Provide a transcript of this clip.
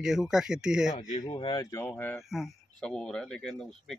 गेहूं का खेती है। हाँ, गेहूं है, जौ है, हाँ। सब हो रहा है, लेकिन उसमें।